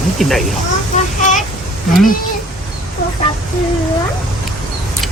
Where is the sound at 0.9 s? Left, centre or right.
Left.